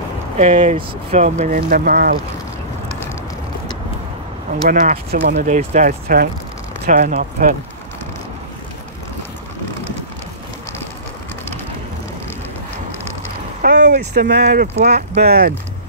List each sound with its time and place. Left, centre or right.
0.4 s speech: right
4.6 s speech: right
13.6 s speech: right
15.2 s speech: right